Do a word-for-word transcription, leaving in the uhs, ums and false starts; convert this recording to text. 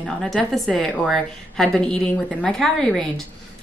On a deficit or had been eating within my calorie range.